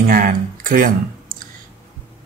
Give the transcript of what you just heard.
งานเครื่อง